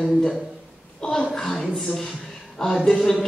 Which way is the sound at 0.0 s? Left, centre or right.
Centre.